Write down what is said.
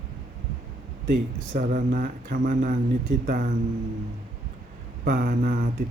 Tisaraṇagamanaṃ niṭṭhitaṃ. Pāṇāti